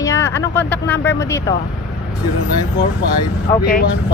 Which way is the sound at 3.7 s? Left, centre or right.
Left.